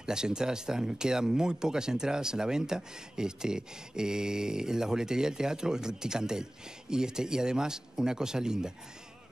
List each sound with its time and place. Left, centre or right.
0.0 s speech: right